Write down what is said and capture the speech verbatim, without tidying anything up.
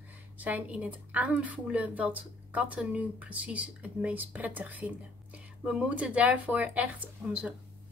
zijn in het aanvoelen wat katten nu precies het meest prettig vinden. We moeten daarvoor echt onze